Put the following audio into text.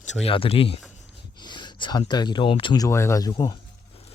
저희 아들이 산딸기를 엄청 좋아해가지고.